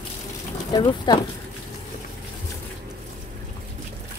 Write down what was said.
The rooftop.